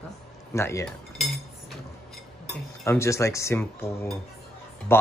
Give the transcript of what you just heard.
Not yet. Okay. I'm just like simple.